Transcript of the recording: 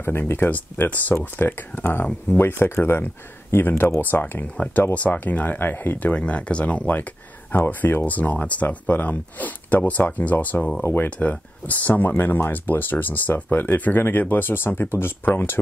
Because it's so thick, way thicker than even double socking. Like double socking, I hate doing that because I don't like how it feels and all that stuff. But double socking is also a way to somewhat minimize blisters and stuff. But if you're going to get blisters, some people just prone to